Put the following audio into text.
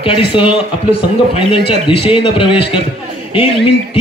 आघाडीसह आपलं संघ फायनलच्या दिशेनं प्रवेश करत. इन.